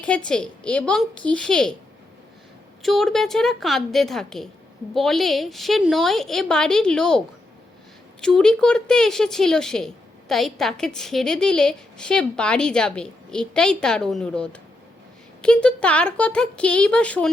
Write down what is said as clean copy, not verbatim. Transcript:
রেখেছে এবং কিসে? চোর বেচারা কাঁদতে থাকে, বলে সে নয় এ বাড়ির লোক, চুরি করতে এসেছিল সে, তাই তাকে ছেড়ে দিলে সে বাড়ি যাবে, এটাই তার অনুরোধ। কিন্তু তার কথা কেই বা শোনে।